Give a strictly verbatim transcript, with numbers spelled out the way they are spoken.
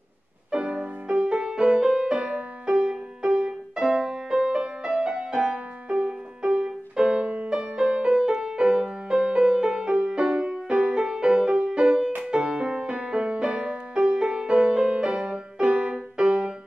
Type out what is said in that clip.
(no speech)